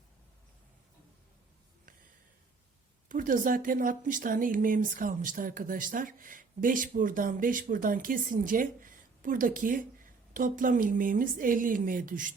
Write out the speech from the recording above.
Burada zaten 60 tane ilmeğimiz kalmıştı arkadaşlar. 5 buradan 5 buradan kesince buradaki toplam ilmeğimiz 50 ilmeğe düştü.